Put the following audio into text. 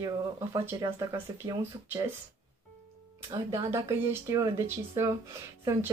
Afacerea asta ca să fie un succes. Da, dacă ești decisă să începi.